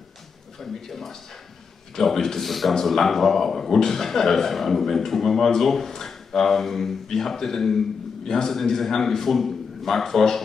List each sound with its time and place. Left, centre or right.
0.6 s a man's voice: centre
8.5 s a man's voice: centre